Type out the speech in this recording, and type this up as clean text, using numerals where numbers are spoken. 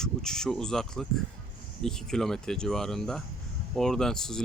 Uçuşu uzaklık 2 kilometre civarında. Oradan.